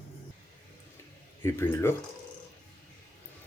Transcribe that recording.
ఈ పిండిలో.